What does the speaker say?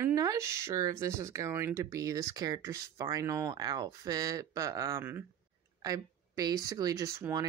I'm not sure if this is going to be this character's final outfit, but I basically just wanted